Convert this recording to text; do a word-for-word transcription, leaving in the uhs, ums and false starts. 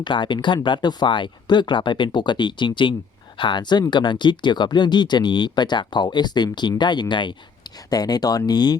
กลายเป็นขั้นบัตเตอร์ฟลายเพื่อกลับไปเป็นปกติจริง ๆ หานเซินกำลังคิดเกี่ยวกับเรื่องที่จะหนีไปจากเผ่าเอ็กซ์ตรีมคิงได้ยังไง แต่ในตอนนี้